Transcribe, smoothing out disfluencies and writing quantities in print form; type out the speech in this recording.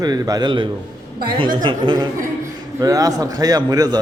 Viral লইব। আচার খাইয়া মরে যায়।